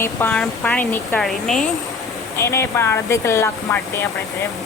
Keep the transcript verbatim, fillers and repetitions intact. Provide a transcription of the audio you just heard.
પણ પાણી નીકાળીને એને પણ અડધી કલાક માટે આપણે.